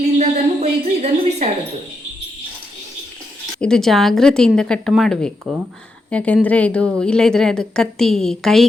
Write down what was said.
ಇಲ್ಲಿಂದ ಅದನ್ನು ಕೊಯ್ದು ಇದನ್ನು ಬಿಸಾಡುದು. ಇದು ಜಾಗ್ರತೆಯಿಂದ ಕಟ್ ಮಾಡಬೇಕು, ಯಾಕೆಂದರೆ ಇದು ಇಲ್ಲದಿದ್ದರೆ ಅದು ಕತ್ತಿ ಕೈ.